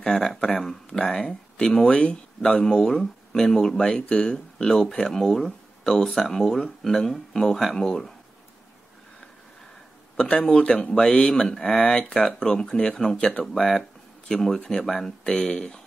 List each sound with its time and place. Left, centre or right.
0.0 s speech: centre
0.6 s a sound: centre
2.6 s speech: centre
10.4 s speech: centre
11.3 s speech: centre